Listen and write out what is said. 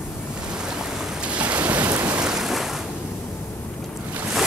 (no speech)